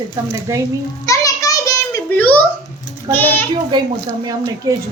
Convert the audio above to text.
તમને ગમી? તમને કઈ ગમી? બ્લુ? કલર કયો ગમ્યો તમે અમને કહેજો.